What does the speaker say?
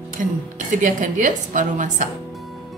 Kan kita biarkan dia separuh masak.